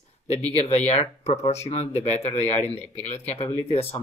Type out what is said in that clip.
The bigger they are, proportional, the better they are in the payload capability. That's